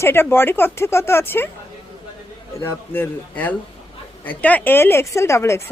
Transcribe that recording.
এটা বডি কত থেকে কত আছে? এটা আপনার এল। এটা L, XL, double XL.